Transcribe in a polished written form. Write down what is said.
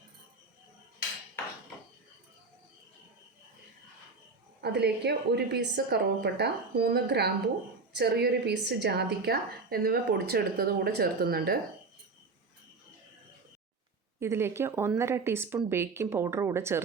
അതിലേക്ക് ഒരു പീസ് കറുവപ്പട്ട, 3 ഗ്രാമ്പു, ചെറിയൊരു പീസ് ജാതിക്ക എന്നിവ പൊടിച്ചെടുത്തത് കൂടെ ചേർത്തുന്നുണ്ട്. ഇതിലേക്ക് 1.5 teaspoon baking powder കൂടെ ചേർത്ത്.